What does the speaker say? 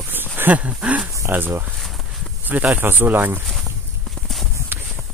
Also, es wird einfach so lang.